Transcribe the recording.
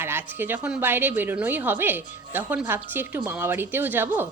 আর আজকে যখন বাইরে বেরোনোই হবে তখন ভাবছি একটু মামা বাড়িতেও যাব।